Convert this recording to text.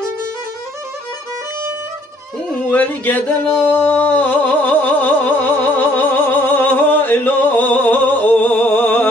Weli gedela.